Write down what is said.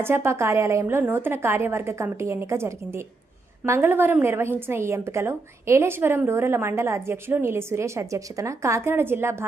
భాజపా కార్యాలయంలో నూతన కార్యవర్గ కమిటీ ఎన్నిక జరిగింది. మంగళవారం నిర్వహించిన ఈ ఎంపికలో ఏలేశ్వరం రూరల్ మండల అధ్యక్షులు నీలి సురేష్ అధ్యక్షతన కాకినాడ జిల్లా.